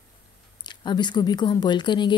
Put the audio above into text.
अब इस गोभी को हम बॉईल करेंगे।